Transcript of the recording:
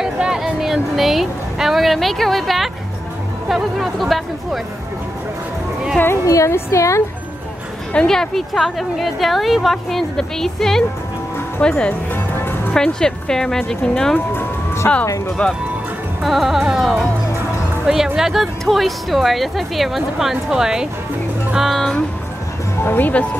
That and Anthony, and we're gonna make our way back. That way we don't have to go back and forth. Yeah. Okay, you understand? And get free chocolate from Ghirardelli, wash your hands at the basin. What is this? Friendship Fair Magic Kingdom. She's tangled up. Oh. But yeah, we gotta go to the toy store. That's my favorite Once Upon a Toy. Arriba.